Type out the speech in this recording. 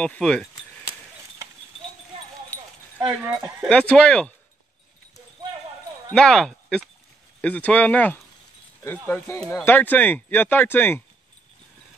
Foot. Hey, bro. That's 12. Nah, is it 12 now? It's 13 now. 13. Yeah, 13.